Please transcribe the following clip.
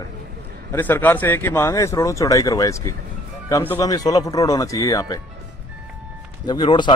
अरे सरकार से एक ही मांग है, इस रोड को चौड़ाई करवाए इसकी, कम से कम ये 16 फुट रोड होना चाहिए यहाँ पे, जबकि रोड।